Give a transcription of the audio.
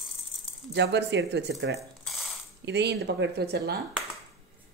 ஜவ்வரிசி எடுத்து வச்சுருக்கிறேன். இதையும் இந்த பக்கம் எடுத்து வச்சிடலாம்.